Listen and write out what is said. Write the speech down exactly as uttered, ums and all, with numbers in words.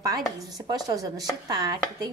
Paris. Você pode estar usando shiitake, tem